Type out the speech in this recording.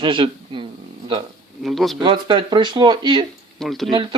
Значить, да. 0,25. 25 пройшло і 0,3.